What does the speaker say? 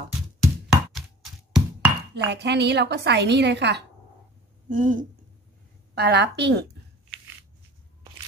แหลกแค่นี้เราก็ใส่นี่เลยค่ะ นี่ ปลาร้าปิ้ง